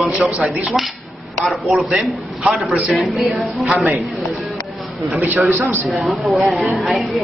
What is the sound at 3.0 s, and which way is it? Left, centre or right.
Speech, centre.